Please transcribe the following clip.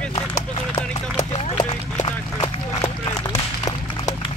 Jestli je to pozametaný tam všechno vylitý, tak skočit pro jednu.